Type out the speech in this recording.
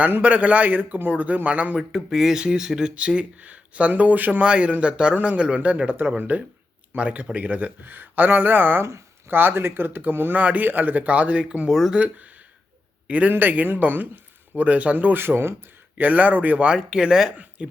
நண்பர்களாக இருக்கும் பொழுது மனம் விட்டு பேசி சிரித்து சந்தோஷமாக இருந்த தருணங்கள் வந்து அந்த இடத்துல வந்து மறைக்கப்படுகிறது. அதனால தான் காதலிக்கிறதுக்கு முன்னாடி அல்லது காதலிக்கும் பொழுது இருந்த இன்பம், ஒரு சந்தோஷம் எல்லாருடைய வாழ்க்கையில்.